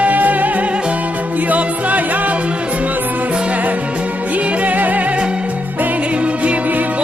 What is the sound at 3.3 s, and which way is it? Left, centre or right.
Music, right.